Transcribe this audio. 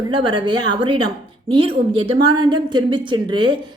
உள்ள வரவே அவரிடம், நீர் உம் எஜமானிடம் திரும்பிச் சென்று.